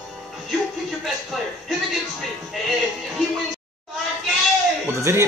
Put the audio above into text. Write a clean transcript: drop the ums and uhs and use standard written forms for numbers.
You pick your best player. Him against me. If he wins, Well, the video.